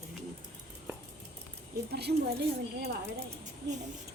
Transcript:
ഇപ്രാവശ്യം പോലെ അവന്റെ വാഴ.